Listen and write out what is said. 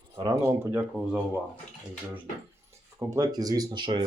Рано вам подякував за увагу, як завжди. В комплекті, звісно, що є.